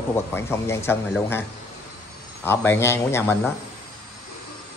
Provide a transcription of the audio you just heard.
Khu vực khoảng không gian sân này luôn ha. Ở bề ngang của nhà mình đó.